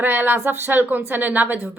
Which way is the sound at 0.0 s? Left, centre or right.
Right.